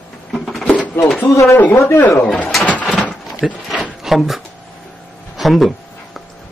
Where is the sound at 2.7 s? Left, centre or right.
Left.